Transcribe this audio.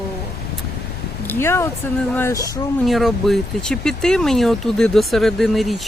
Я оце не знаю, що мені робити. Чи піти мені отуди до середини річки?